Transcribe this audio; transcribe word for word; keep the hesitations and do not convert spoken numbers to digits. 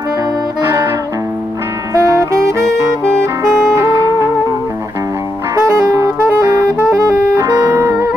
(no speech)